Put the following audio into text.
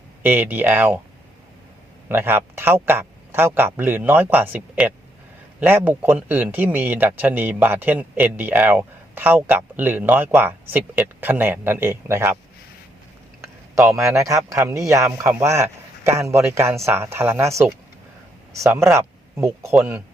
ADL นะครับเท่ากับหรือน้อยกว่า 11 และบุคคลอื่นที่มีดัชนีบาเทน ADL เท่ากับหรือน้อยกว่า 11 คะแนนนั่นเองนะครับ ต่อมานะครับคำนิยามคำว่าการบริการสาธารณสุข สำหรับบุคคล